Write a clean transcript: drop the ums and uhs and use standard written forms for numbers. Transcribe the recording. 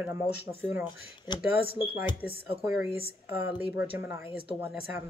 An emotional funeral. And it does look like this Aquarius, Libra, Gemini is the one that's having